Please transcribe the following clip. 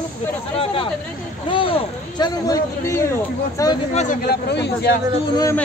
Porque está cerrada acá. No, ya lo hemos discutido. ¿Sabe qué pasa? Que la provincia tuvo 9 meses.